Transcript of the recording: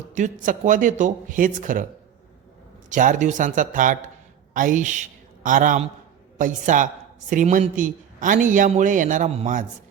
मृत्यूच चकवा देतो हेच खरं. 4 दिवसांचा थाट, ऐश, आराम, पैसा, श्रीमंती आणि यामुळे येणारा माज.